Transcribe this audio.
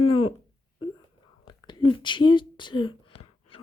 Ключі це.